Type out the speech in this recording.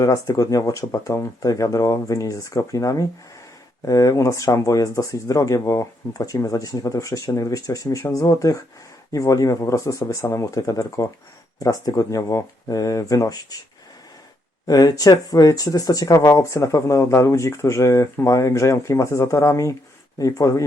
Raz tygodniowo trzeba to wiadro wynieść ze skroplinami. U nas szambo jest dosyć drogie, bo płacimy za 10 m3 280 zł i wolimy po prostu sobie samemu to wiaderko raz tygodniowo wynosić. Jest to ciekawa opcja na pewno dla ludzi, którzy grzeją klimatyzatorami i